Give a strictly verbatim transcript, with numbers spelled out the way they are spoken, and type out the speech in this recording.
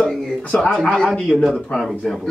So I, I, I'll give you another prime example.